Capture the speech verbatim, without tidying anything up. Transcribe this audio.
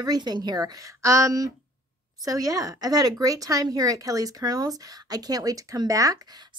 Everything here. Um, so yeah, I've had a great time here at Kelly's Kernels. I can't wait to come back.